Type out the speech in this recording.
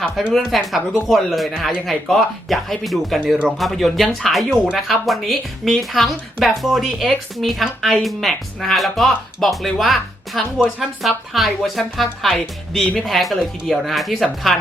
ให้เพื่อนๆแฟนคลับทุกๆคนเลยนะฮะยังไงก็อยากให้ไปดูกันในโรงภาพยนตร์ยังฉายอยู่นะครับ วันนี้มีทั้งแบบ 4DX มีทั้ง IMAX นะฮะแล้วก็บอกเลยว่าทั้งเวอร์ชันซับไทยเวอร์ชันพากย์ไทยดีไม่แพ้กันเลยทีเดียวนะฮะที่สำคัญ